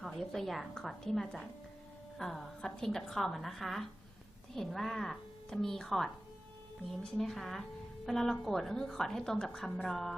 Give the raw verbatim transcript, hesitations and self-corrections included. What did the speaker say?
ขอยกตัวอย่างคอร์ดที่มาจาก คอร์ดทิง .com นะคะ จะเห็นว่าจะมีคอร์ด อย่างนี้ใช่ไหมคะ เวลาเรากดก็คือคอร์ดให้ตรงกับคำร้อง